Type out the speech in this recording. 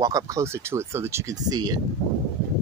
Walk up closer to it so that you can see it.